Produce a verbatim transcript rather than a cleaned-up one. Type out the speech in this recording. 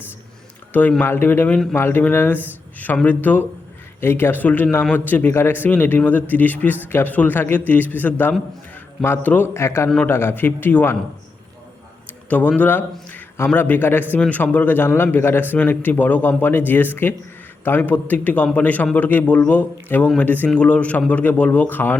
তো এই multivitamin multiminerals সমৃদ্ধ এই ক্যাপসুলটির নাম হচ্ছে বেকার এক্সিমিন। এটির মধ্যে তিরিশ পিস ক্যাপসুল থাকে, তিরিশ পিসের দাম মাত্র একান্ন টাকা, ফিফটি ওয়ান। তো বন্ধুরা, আমরা বেকার এক্সিমিন সম্পর্কে জানলাম। বেকার এক্সিমিন একটি বড় কোম্পানি জিএসকে। তো আমি প্রত্যেকটি কোম্পানি সম্পর্কেই বলবো এবং মেডিসিনগুলোর সম্পর্কে বলবো, খাওয়ানো।